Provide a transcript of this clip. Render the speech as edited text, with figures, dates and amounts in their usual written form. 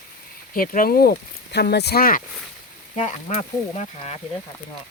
เห็ดระโงกธรรมชาติ ยายอังมาภูมาผาพี่เด้อค่ะพี่น้อง